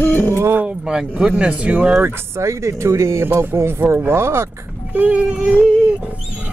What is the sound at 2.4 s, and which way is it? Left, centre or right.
Speech, right.